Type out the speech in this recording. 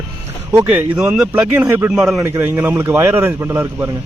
Okay, இது வந்து plug-in hybrid model நினைக்கிறேன். இங்கே நம்மளுக்கு வயர் அரேஞ்ச்மெண்ட்லாம் இருக்கு பாருங்க.